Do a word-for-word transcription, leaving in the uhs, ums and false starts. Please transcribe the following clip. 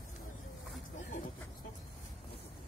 Не к столбу, а вот тут. Стоп. Вот тут.